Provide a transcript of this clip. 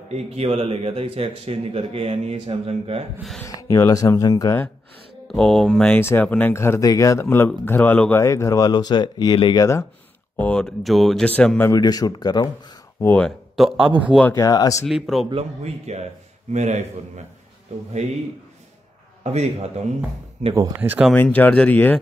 एक ये वाला ले गया था, इसे एक्सचेंज करके, यानी ये सैमसंग का है, ये वाला सैमसंग का है। तो मैं इसे अपने घर दे गया था, मतलब घर वालों का है, घर वालों से ये ले गया था, और जो जिससे अब मैं वीडियो शूट कर रहा हूँ वो है। तो अब हुआ क्या है, असली प्रॉब्लम हुई क्या है मेरे आईफोन में, तो भाई अभी दिखाता हूँ। देखो इसका मेन चार्जर ये है।